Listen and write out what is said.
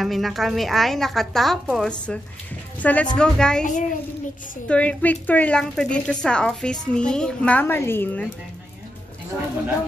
Namin na kami ay nakatapos. So let's go, guys. I already mix it. Tour, quick tour lang to dito sa office ni Mama Lynn.